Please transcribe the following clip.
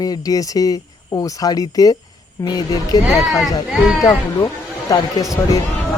ড্রেসে ও শাড়িতে মেয়েদেরকে দেখা যায়। এইটা হলো তারকেশ্বরের।